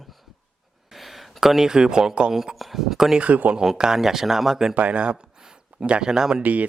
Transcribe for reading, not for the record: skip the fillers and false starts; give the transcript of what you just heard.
ก็นี่คือผลของการอยากชนะมากเกินไปนะครับ อยากชนะมันดี